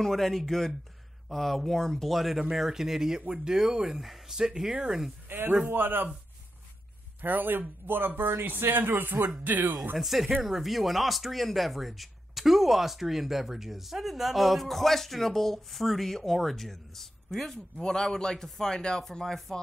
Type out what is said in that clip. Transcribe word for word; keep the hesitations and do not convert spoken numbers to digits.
What any good uh, warm-blooded American idiot would do and sit here and... And what a... Apparently what a Bernie Sanders would do. And sit here and review an Austrian beverage. Two Austrian beverages. I did not know of questionable fruity origins. Here's what I would like to find out for my father.